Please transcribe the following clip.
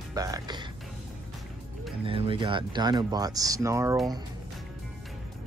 Back. And then we got Dinobot Snarl.